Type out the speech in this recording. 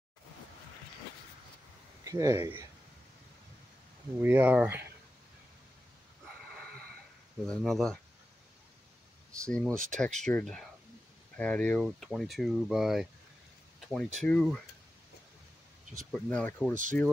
Okay, we are with another seamless textured patio, 22 by 22. Just putting down a coat of sealer.